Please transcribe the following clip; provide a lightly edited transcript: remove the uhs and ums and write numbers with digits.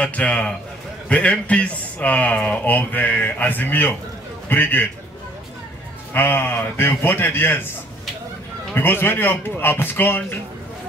That the MPs of the Azimio Brigade, they voted yes. Because when you abscond,